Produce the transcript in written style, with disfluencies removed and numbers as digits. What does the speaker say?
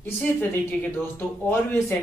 इसी तरीके के दोस्तों और भी।